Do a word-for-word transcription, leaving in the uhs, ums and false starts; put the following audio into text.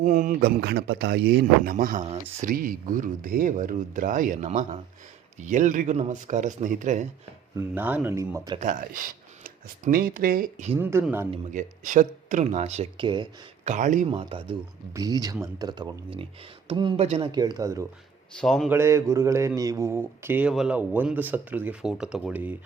ಓಂ ಗಂ ಗಣಪತಾಯೇ ನಮಃ. ಶ್ರೀ ಗುರುದೇವರುದ್ರಾಯ ನಮಃ. ಎಲ್ರಿಗೂ ನಮಸ್ಕಾರ ಸ್ನೇಹಿತರೆ, ನಾನು ನಿಮ್ಮ ಪ್ರಕಾಶ್. ಸ್ನೇಹಿತರೆ, ಇಂದು ನಾನು ನಿಮಗೆ ಶತ್ರುನಾಶಕ್ಕೆ ಕಾಳಿ ಮಾತಾದು ಬೀಜ ಮಂತ್ರ ತಗೊಂಡಿದ್ದೀನಿ. ತುಂಬ ಜನ ಕೇಳ್ತಾಯಿದ್ರು, ಸ್ವಾಮಿಗಳೇ ಗುರುಗಳೇ, ನೀವು ಕೇವಲ ಒಂದು ಶತ್ರುಗೆ ಫೋಟೋ ತಗೊಳ್ಳಿ.